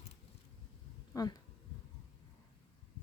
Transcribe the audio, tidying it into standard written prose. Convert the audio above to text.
Он.